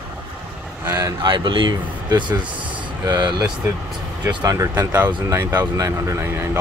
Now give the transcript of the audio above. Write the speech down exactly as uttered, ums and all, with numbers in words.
And I believe this is uh, listed just under ten thousand, nine thousand nine hundred ninety-nine.